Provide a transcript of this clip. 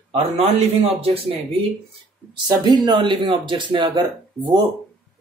और non living objects में भी, सभी non living objects में अगर वो